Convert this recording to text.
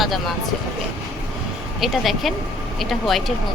পাজামা আছে। ওকে, এটা দেখেন, এটা হোয়াইটের মধ্যে।